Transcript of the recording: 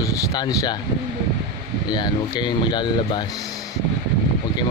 Sustansya. Ayan, huwag kayong maglalabas. Huwag kayong